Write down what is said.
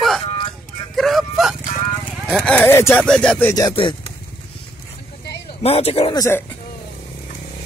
Kerapa. Jatuh, jatuh, jatuh. Mau cekel sik.